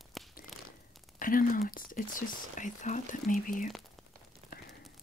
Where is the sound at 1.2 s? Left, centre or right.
Left.